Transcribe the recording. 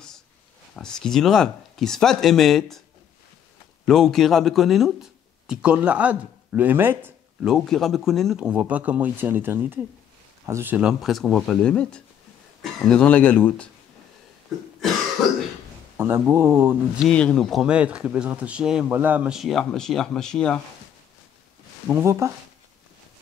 Ah, c'est ce qu'il dit le Rav. Kisfat emet, lo ukera bekonenut, tikon la'ad. Le emet, lo ukera bekonenut. On ne voit pas comment il tient l'éternité. Chez l'homme, presque on ne voit pas le emet. On est dans la galoute. On a beau nous dire, nous promettre que Bezrat Hashem, voilà, Mashiach, Mashiach, Mashiach. Mais on ne voit pas.